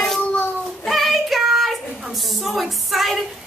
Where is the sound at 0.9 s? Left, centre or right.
Centre.